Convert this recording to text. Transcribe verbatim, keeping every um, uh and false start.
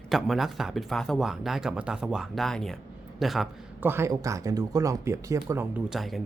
กลับมารักษาเป็นฟ้าสว่างได้กลับมาตาสว่างได้เนี่ยนะครับ ก็ให้โอกาสกันดูก็ลองเปรียบเทียบก็ลองดูใจกัน